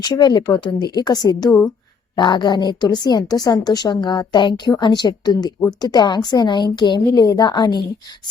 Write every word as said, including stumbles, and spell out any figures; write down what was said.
వెళ్ళిపోతుంది. ఇక సిద్ధు రాగానే తులసి ఎంతో సంతోషంగా thank you అని చెప్తుంది. ఉత్తి thanks అయినా ఇంకేమీ లేదా అని.